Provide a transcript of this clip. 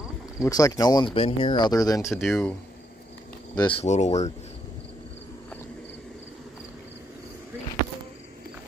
Looks like no one's been here other than to do this little work.